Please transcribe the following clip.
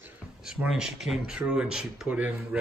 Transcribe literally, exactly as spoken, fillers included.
This morning she came through and she put in